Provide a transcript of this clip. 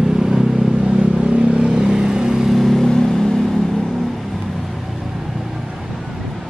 (no speech)